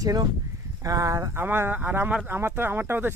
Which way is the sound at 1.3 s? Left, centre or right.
Right.